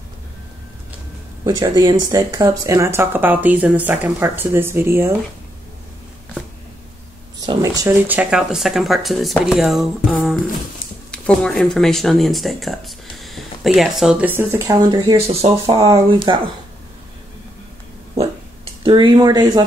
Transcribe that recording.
Which are the Instead cups, and I talk about these in the second part to this video. So make sure to check out the second part to this video for more information on the Instead cups. But yeah, so this is the calendar here. So far we've got, what, 3 more days left.